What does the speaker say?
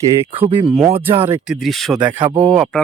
খুবই মজার একটি দৃশ্য দেখাবো। আপনারা।